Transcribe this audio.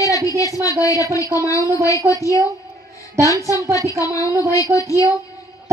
विदेशमा गएर पनि कमाउनु भएको थियो, धन सम्पत्ति कमाउनु भएको थियो।